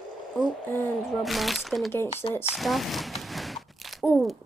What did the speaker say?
Oh, and rub my skin against that stuff. Oh.